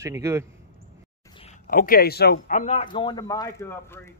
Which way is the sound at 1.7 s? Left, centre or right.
Left.